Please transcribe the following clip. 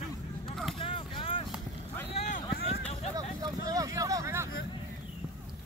Come down, guys. Come down, guys.